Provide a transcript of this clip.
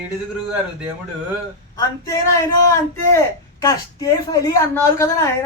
ఏడిది గురువు గారు దేవుడు? అంతే నాయనా, అంతే. కష్టే ఫలి అన్నారు కదా నాయన.